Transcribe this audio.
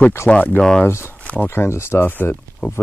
QuikClot gauze, all kinds of stuff that hopefully